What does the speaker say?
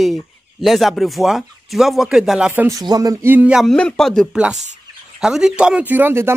Les abreuvoirs, tu vas voir que dans la ferme, souvent même, il n'y a même pas de place. Ça veut dire toi-même, tu rentres dedans.